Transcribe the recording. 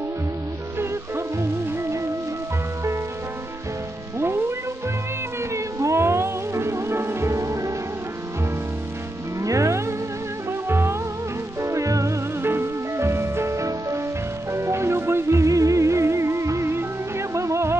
Рук, у любви берегов не бывает, у любви не бывает.